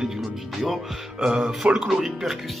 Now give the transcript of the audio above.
D'une autre vidéo, folklorique percussif.